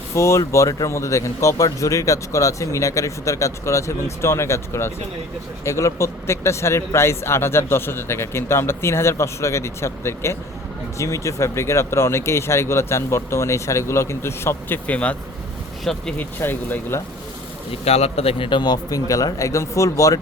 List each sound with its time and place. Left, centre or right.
0.1 s speech: left
14.8 s speech: centre
15.8 s speech: centre
16.1 s speech: left
18.3 s speech: left